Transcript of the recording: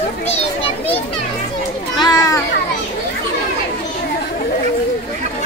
ஆ.